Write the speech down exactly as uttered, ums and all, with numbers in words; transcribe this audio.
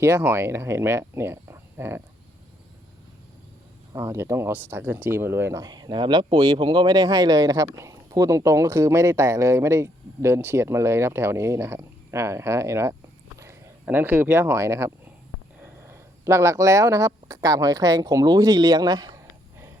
พี้ยหอยนะเห็นไหมเนี่ยนะฮะ เดี๋ยวต้องเอาสตาร์เกิลจีมาเลยหน่อยนะครับ แล้วปุ๋ยผมก็ไม่ได้ให้เลยนะครับ พูดตรงๆก็คือไม่ได้แตะเลยไม่ได้เดินเฉียดมาเลยนะครับแถวนี้นะครับ อ่าฮะเห็นไหม อันนั้นคือเพี้ยหอยนะครับ หลักๆแล้วนะครับกาบหอยแครงผมรู้วิธีเลี้ยงนะ